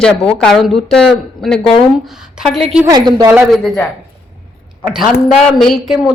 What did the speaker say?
যাব, কারণ দুধটা মানে গরম থাকলে কি হয়, একদম দলা বেঁধে যায়। ঠান্ডা মিল্কের।